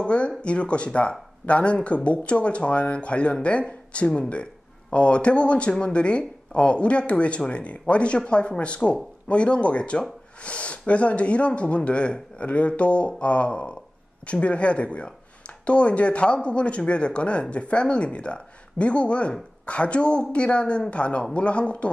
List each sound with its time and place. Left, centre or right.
0.0 s speech: left